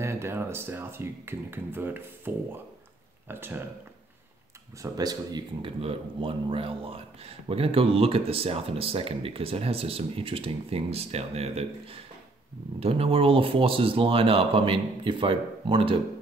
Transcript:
Down in the south, you can convert 4 a turn. So basically you can convert 1 rail line. We're going to go look at the south in a second because that has some interesting things down there that don't know where all the forces line up. I mean, if I wanted to